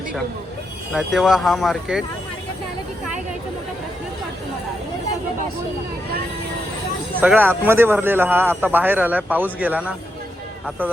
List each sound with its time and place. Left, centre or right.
0.9 s speech: centre
7.2 s a man's voice: centre